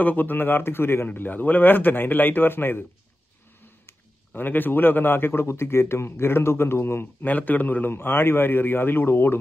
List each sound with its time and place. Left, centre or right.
0.0 s a man's voice: left
4.4 s a man's voice: left
7.2 s a man's voice: left